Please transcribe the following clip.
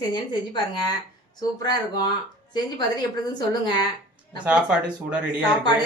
செஞ்சேன்னு செஞ்சு பாருங்க, சூப்பராக இருக்கும். செஞ்சு பார்த்துட்டு எப்படி இருக்குன்னு சொல்லுங்க. சாப்பாடு சூடாக ரெடியாக இருக்கு.